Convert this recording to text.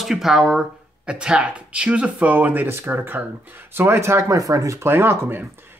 2 power, attack. Choose a foe and they discard a card. So I attack my friend who's playing Aquaman.